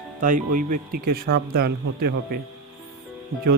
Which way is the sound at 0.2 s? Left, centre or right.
Right.